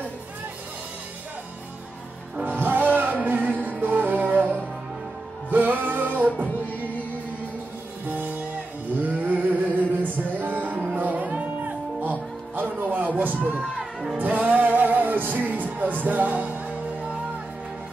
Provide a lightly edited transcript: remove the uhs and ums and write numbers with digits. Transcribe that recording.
I need no other plea. It is enough. I don't know why I worship him. Jesus died.